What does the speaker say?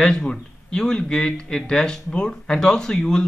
Dashboard. You will get a dashboard and also you will